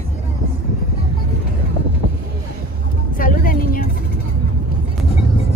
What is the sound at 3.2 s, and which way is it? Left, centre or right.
Vehicle, left.